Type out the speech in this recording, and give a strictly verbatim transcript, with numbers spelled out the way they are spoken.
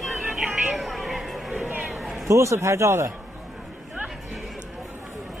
都是拍照的。